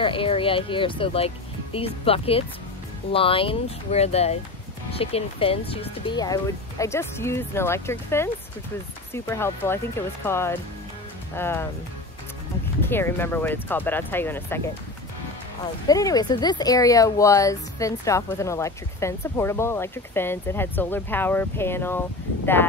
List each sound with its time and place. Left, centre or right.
0.0 s speech: centre
12.8 s speech: centre
15.9 s speech: centre